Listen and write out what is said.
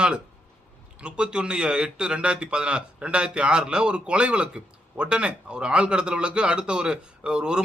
31/8/2016 2006 ஒரு கொலை வழக்கு, உடனே ஒரு ஆள் கடத்தல் வழக்கு, அடுத்த ஒரு ஒரு